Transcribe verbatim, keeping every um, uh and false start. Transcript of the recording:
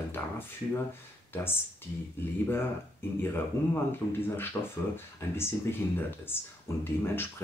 Dafür, dass die Leber in ihrer Umwandlung dieser Stoffe ein bisschen behindert ist und dementsprechend.